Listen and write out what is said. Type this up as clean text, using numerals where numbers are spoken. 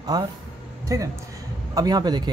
R, ठीक है। अब यहाँ पे देखिए।